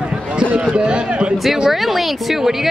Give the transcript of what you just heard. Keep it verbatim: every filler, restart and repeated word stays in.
Dude, we're in lane two. What do you guys